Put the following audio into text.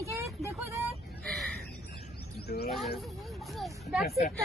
देखो इधर।